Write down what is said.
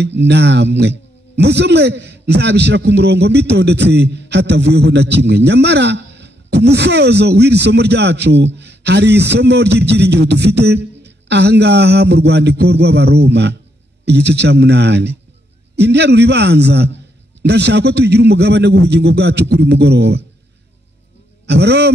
Namwe. Umunsi umwe nzabishyira ku murongo mbitondetse hatavuyeho na kimwe. Nyamara ku musozo w'iri somo ryacu hari isomo ry'ibyiringiro dufite ahangaha mu rwandiko rw'Abaroma igice cya 8. Interuro ibanza ndashaka ko tugira umugabane w'ubugingo bwacu kuri mugoroba. Abaroma.